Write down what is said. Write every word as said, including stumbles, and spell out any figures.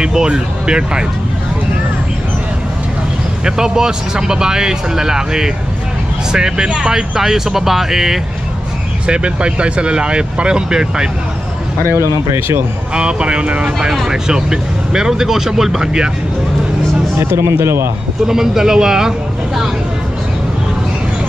Ball, bear type. Ito boss, isang babae, isang lalaki. seven five tayo sa babae, seven five tayo sa lalaki. Parehong bear type. Pareho lang ng presyo. Ah, pareho na lang tayo ng presyo. Meron negotiable bahagya. Ito naman dalawa. Ito naman dalawa.